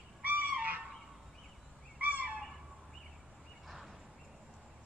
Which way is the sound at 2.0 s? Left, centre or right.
Right.